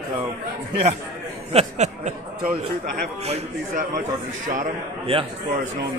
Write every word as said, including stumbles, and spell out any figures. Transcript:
So, yeah. Tell you the truth, I haven't played with these that much. I've just shot them. Yeah. As far as knowing.